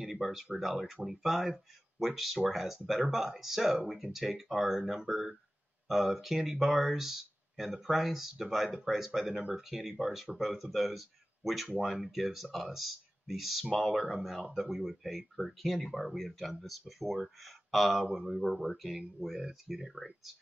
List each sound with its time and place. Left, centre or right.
0.0 s speech: centre